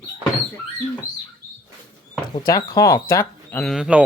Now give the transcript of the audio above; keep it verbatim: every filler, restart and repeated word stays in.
กูจักคอกจักอันโหล